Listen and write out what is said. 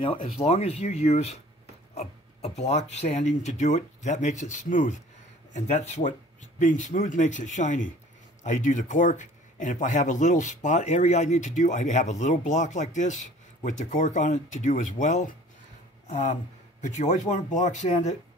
As long as you use a block sanding to do it, that makes it smooth. And that's what being smooth makes it shiny. I do the cork, and if I have a little spot area I need to do, I have a little block like this with the cork on it to do as well. But you always want to block sand it.